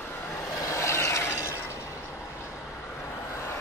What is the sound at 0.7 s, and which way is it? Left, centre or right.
Mechanisms, left.